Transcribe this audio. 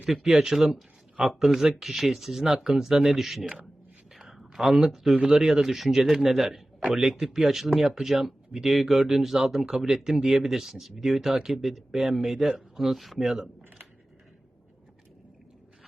Bir açılım, aklınızdaki kişi sizin hakkınızda ne düşünüyor? Anlık duyguları ya da düşünceleri neler? Kolektif bir açılım yapacağım. Videoyu gördüğünüzde aldım kabul ettim diyebilirsiniz. Videoyu takip edip beğenmeyi de unutmayalım.